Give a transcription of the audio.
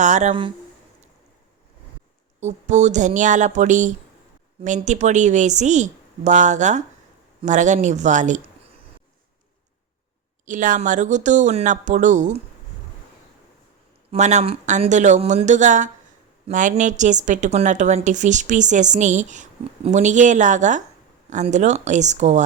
కారం, ఉప్పు, ధనియాల పొడి, మెంతి పొడి వేసి బాగా మరగనివ్వాలి. ఇలా మరుగుతూ ఉన్నప్పుడు మనం అందులో ముందుగా మ్యారినేట్ చేసి పెట్టుకున్నటువంటి ఫిష్ పీసెస్ని మునిగేలాగా అందులో వేసుకోవాలి.